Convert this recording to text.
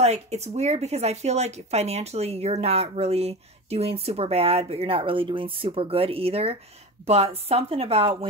Like, it's weird because I feel like financially you're not really doing super bad, but you're not really doing super good either. But something about when